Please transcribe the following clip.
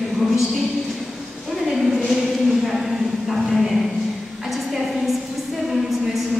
Târgoviștei, unele dintre ele fiind lucrate la plein air. Acestea fiind spuse, vă mulțumesc.